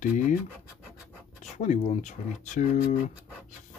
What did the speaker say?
21, 22,